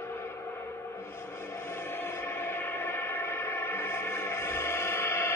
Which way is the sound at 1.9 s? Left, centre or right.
Left.